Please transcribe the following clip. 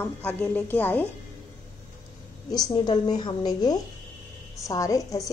हम आगे लेके आए, इस नीडल में हमने ये सारे ऐसे।